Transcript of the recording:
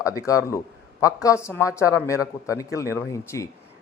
అధికారులు పక్కా సమాచారం మేరకు తనిఖీలు నిర్వహించి.